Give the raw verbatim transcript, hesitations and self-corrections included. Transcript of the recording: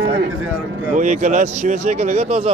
Bu ikkalasi shved shekilli toza.